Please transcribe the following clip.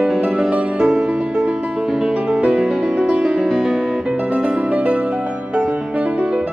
(no speech)